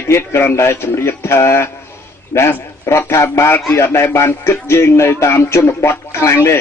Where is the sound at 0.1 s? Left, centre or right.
Left.